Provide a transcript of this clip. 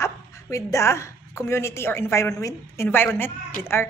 With the community or environment with our.